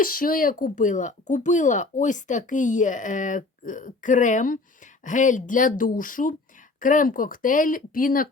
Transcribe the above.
Що я купила? Купила ось такий крем, гель для душу, крем-коктейль, піна.